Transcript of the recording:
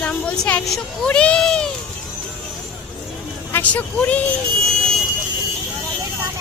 দাম বলছে 120, 120।